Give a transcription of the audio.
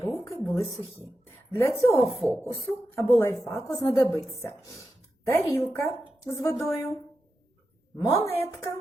Руки були сухі. Для цього фокусу або лайфхаку знадобиться тарілка з водою, монетка.